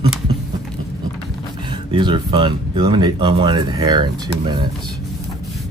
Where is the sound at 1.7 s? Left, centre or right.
Centre.